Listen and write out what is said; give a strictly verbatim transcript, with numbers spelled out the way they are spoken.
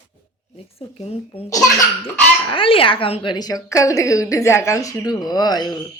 দেখছো কেমন পঙ্কজ মধ্যে খালি আকাম করে, সকাল থেকে উঠে যে আকাম শুরু হয় ওর।